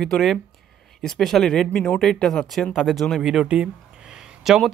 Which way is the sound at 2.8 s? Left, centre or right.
Centre.